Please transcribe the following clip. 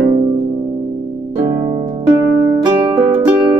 (no speech)